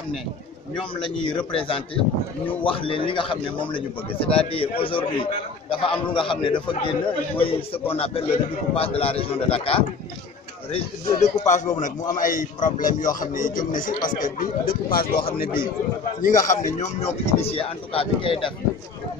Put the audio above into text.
Ne ñoom la ñuy représenter, ñu wax leen li nga xam ne moom la ñu bëgg. C'est-à-dire aujourd'hui dafa am lu nga xam ne dafa génn, mooy ce qu'on appelle le redécoupage de la région de Dakar. Découpage boobu nag mu am ay problèmes yoo xam ne jóg na si, parce que bi découpage boo xam ne bii ñi nga xam ne ñoom ñoo ko initié, en tout cas bi koy def.